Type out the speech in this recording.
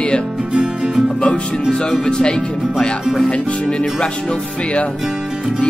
Emotions overtaken by apprehension and irrational fear. The